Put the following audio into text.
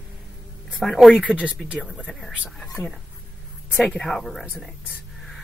It's fine. Or you could just be dealing with an air sign, you know. Take it however resonates.